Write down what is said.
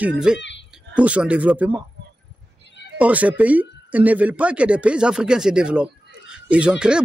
Qu'il veut pour son développement. Or, ces pays ne veulent pas que des pays africains se développent. Ils ont créé.